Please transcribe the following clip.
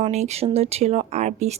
অনেক সুন্দর ছিল। আর বিচ।